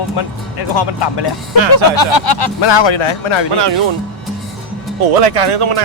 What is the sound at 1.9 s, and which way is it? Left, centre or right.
Speech, left.